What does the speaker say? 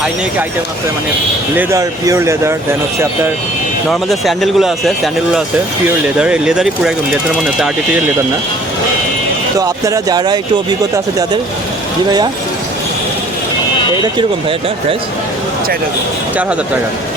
High neck item আছে, মানে leather, pure leather. দেন হচ্ছে আপনার নর্মাল যে স্যান্ডেলগুলো আছে পিওর লেদার। এই লেদারই পুরো একদম লেদার মনে হচ্ছে, আর্টিফিশিয়াল লেদার না। তো আপনারা যারা একটু অভিজ্ঞতা আছে যাদের, জি ভাইয়া, এটা কীরকম ভাইয়া এটা প্রাইস? 4000। 4000 টাকা।